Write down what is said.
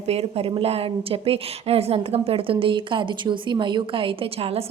పేరు పరిమళ అని చెప్పి సంతకం పెడుతుంది. ఇక అది చూసి మయూక అయితే చాలా.